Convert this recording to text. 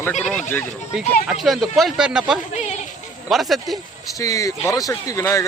வளர்க்குறோம், ஜெயிக்கிறோம். ஆக்சுவலாக இந்த கோயில் பேர் என்னப்பா? வரசக்தி ஸ்ரீ வரசக்தி விநாயகர்.